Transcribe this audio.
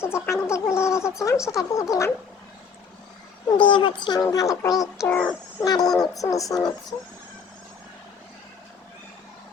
যে পানিতে গুলিয়ে রেখেছিলাম সেটা দিয়ে দিলাম। দিয়ে হচ্ছে আমি ভালো করে একটু নাড়িয়ে নিচ্ছি, মিশিয়ে নিচ্ছি।